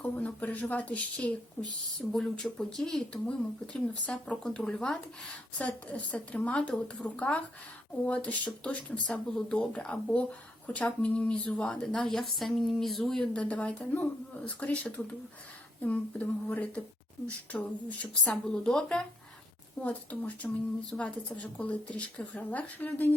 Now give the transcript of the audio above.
Переживати ще якусь болючу подію, тому йому потрібно все проконтролювати, все тримати от в руках, от, щоб точно все було добре, або хоча б мінімізувати. Да? Я все мінімізую, да, давайте, ну, скоріше тут ми будемо говорити, щоб все було добре, от, тому що мінімізувати це вже коли трішки вже легше людині.